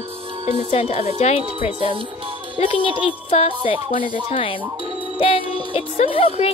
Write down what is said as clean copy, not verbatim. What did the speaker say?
in the center of a giant prism, looking at each facet one at a time. Then it somehow created.